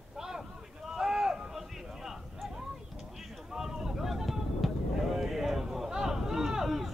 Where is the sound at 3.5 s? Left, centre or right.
Centre.